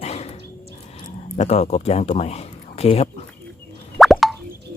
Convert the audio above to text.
แล้วก็กบยางตัวใหม่ โอเคครับ